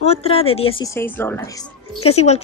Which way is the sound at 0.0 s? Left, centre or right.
Left.